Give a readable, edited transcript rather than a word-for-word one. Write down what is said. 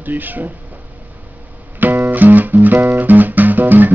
D string.